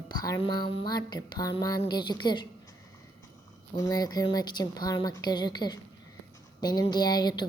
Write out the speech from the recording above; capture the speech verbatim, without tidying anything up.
Parmağım vardır. Parmağım gözükür. Bunları kırmak için parmak gözükür. Benim diğer YouTube.